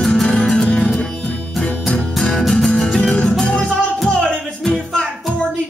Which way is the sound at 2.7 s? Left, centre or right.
Centre.